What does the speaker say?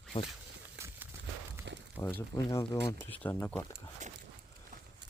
Chodź. Ale zapomniałem wyłączyć ten nakładkę.